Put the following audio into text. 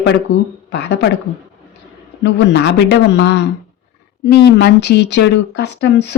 పడకు, బాధపడకు. నువ్వు నా బిడ్డవమ్మా. నీ మంచి చెడు, కష్టం.